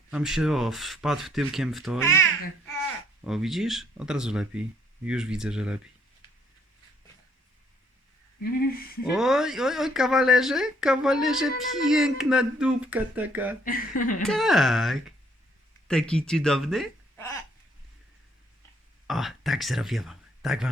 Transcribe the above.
Tam się, o, wpadł tyłkiem w to i... O, widzisz? Od razu lepiej. Już widzę, że lepiej. Oj, oj, oj, kawalerze, kawalerze, piękna dupka taka. Tak. Taki cudowny. O, tak zrobię wam. Tak wam.